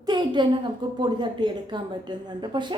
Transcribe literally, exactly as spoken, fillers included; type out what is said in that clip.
വൃത്തിയായിട്ട് തന്നെ നമുക്ക് പൊടി തട്ടിയെടുക്കാൻ പറ്റുന്നുണ്ട്. പക്ഷേ.